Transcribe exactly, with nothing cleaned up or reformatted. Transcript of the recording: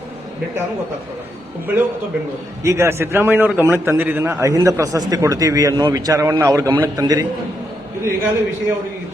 ಭೇಟಿ ಆದ್ರೂ ಗೊತ್ತಾಗ್ತದೆ, ಹುಬ್ಬಳ್ಳಿ ಅಥವಾ ಬೆಂಗಳೂರು. ಈಗ ಸಿದ್ದರಾಮಯ್ಯನವ್ರ ಗಮನಕ್ಕೆ ತಂದಿರಿ ಇದನ್ನ? ಅಹಿಂದ ಪ್ರಶಸ್ತಿ ಕೊಡ್ತೀವಿ ಅನ್ನೋ ವಿಚಾರವನ್ನ ಅವ್ರ ಗಮನಕ್ಕೆ ತಂದಿರಿ? ಇದು ಈಗಾಗಲೇ ವಿಷಯ ಅವರಿಗೆ.